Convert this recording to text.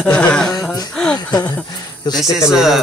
This is